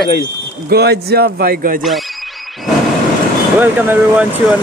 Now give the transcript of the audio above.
गजब भाई गजब। Welcome everyone to.